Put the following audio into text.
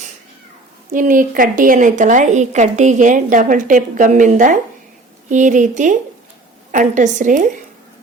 ಇನ್ನು ಈ ಕಡ್ಡಿ ಏನೈತಲ್ಲ, ಈ ಕಡ್ಡಿಗೆ ಡಬಲ್ ಟೇಪ್ ಗಮ್ಮಿಂದ ಈ ರೀತಿ ಅಂಟಿಸ್ರಿ.